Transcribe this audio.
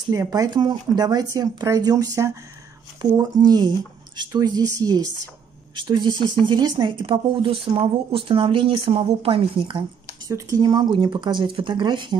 Поэтому давайте пройдемся по ней, что здесь есть. Что здесь есть интересное и по поводу самого установления самого памятника. Все-таки не могу не показать фотографии.